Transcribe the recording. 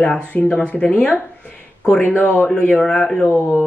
síntomas que tenía. Corriendo lo llevaron lo